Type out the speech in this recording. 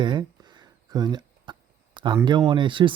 그 안경원의